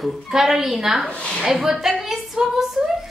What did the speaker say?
Karolina. Ej, bo tak mnie słabo słychać.